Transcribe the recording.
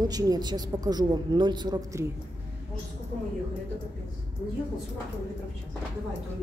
Ночи нет, сейчас покажу вам. 0,43. Боже, сколько мы ехали, это капец. Он ехал 40 километров в час. Давай, то.